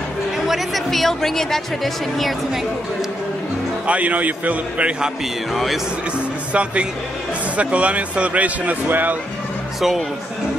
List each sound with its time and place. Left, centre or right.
0.5 s a woman's voice: centre
3.8 s speech: right
5.5 s a woman's voice: centre
6.5 s speech: centre
9.8 s a woman's voice: centre